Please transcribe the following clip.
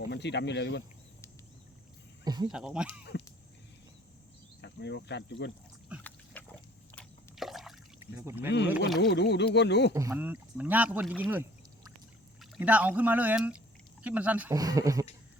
มันสีดำอยู่เลยทุกคน สักออกมา จากไม่รสชาติทุกคน เดี๋ยวคน ทุกคนดูดูดูคนดู มันยากทุกคนจริงๆเลย นี่ถ้าเอาขึ้นมาเลยอันคลิปมันสั้น